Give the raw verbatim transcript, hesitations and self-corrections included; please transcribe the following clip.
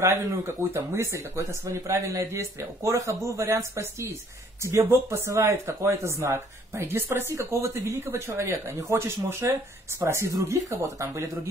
Правильную какую-то мысль, какое-то свое неправильное действие. У Кораха был вариант спастись. Тебе Бог посылает какой-то знак. Пойди спроси какого-то великого человека. Не хочешь Моше? Спроси других кого-то. Там были другие.